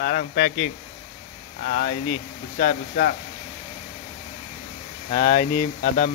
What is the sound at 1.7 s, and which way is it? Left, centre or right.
Speech, left.